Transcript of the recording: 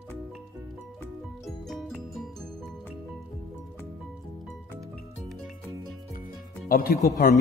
Optical power.